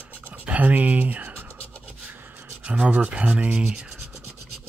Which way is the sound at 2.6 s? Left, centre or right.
Centre.